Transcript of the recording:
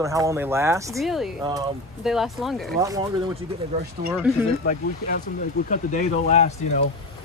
On how long they last. Really? They last longer. A lot longer than what you get in a grocery store. Like we have some, like we cut the day, they'll last, you know,